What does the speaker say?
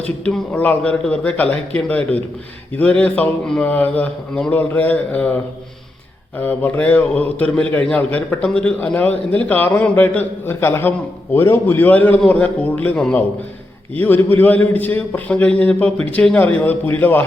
ചുറ്റും ഉള്ള ആൾക്കാരായിട്ട് വെറുതെ കലഹിക്കേണ്ടതായിട്ട് വരും. ഇതുവരെ നമ്മൾ വളരെ വളരെ ഒത്തൊരുമയിൽ കഴിഞ്ഞ ആൾക്കാർ പെട്ടെന്നൊരു എന്തെങ്കിലും കാരണങ്ങളുണ്ടായിട്ട് ഒരു കലഹം, ഓരോ പുലിവാലുകളെന്ന് പറഞ്ഞാൽ കൂടുതൽ നന്നാവും. ഈ ഒരു പുലിവാല് പിടിച്ച് പ്രശ്നം കഴിഞ്ഞ് കഴിഞ്ഞപ്പോൾ പിടിച്ചു കഴിഞ്ഞാൽ അറിയുന്നത് പുലിയുടെ.